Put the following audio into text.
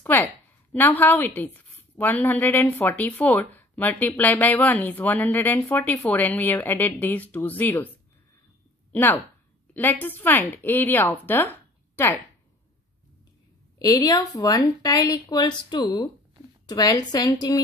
Square. Now how it is? 144 multiplied by 1 is 144 and we have added these two zeros. Now let us find area of the tile. Area of one tile equals to 12 cm.